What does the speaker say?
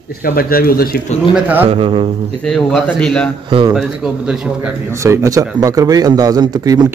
इसका बच्चा भी उधर शिफ्ट होता है। में था। हाँ। इसे हुआ था ढीला, पर इसको उधर शिफ्ट कर दिया। सही। अच्छा बाकर भाई, अंदाजन तकरीबन।